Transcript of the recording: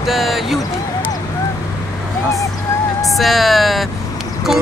Ljudi. It's.